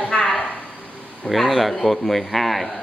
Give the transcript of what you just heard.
Với là cột 12.